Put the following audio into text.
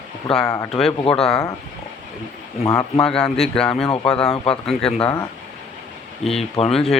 ఇప్పుడు అటువైపు కూడా మహాత్మా గాంధీ గ్రామీణ ఉపాధి హామీ పథకం కింద ఈ పనులు.